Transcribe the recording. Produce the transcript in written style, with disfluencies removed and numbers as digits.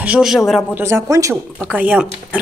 Жоржелла работу закончил, пока я